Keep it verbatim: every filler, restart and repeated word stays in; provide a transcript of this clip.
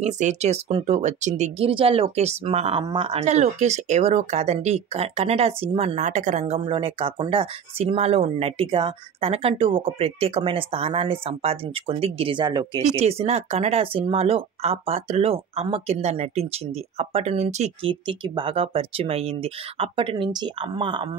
Share చేసుకుంటూ వచ్చింది. గిరిజా లోకేష్ మా అమ్మ అంటే లోకేష్ ఎవరో కాదండి, కన్నడ సినిమా నాటక రంగంలోనే కాకుండా సినిమాలో నటిగా తనకంటూ ఒక ప్రత్యేకమైన స్థానాన్ని సంపాదించుకుంది గిరిజా లోకేష్. చేసిన కన్నడ సినిమాలో ఆ పాత్రలో అమ్మ కింద నటించింది. అప్పటి నుంచి కీర్తికి బాగా పరిచయం అయ్యింది. అప్పటి నుంచి అమ్మ అమ్మ.